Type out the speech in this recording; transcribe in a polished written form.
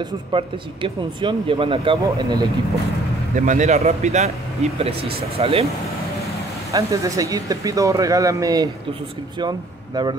De sus partes y qué función llevan a cabo en el equipo, de manera rápida y precisa, ¿sale? Antes de seguir te pido regálame tu suscripción, la verdad.